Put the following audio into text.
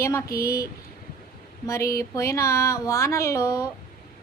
ఈమెకి మరి పోయిన వానల్లో.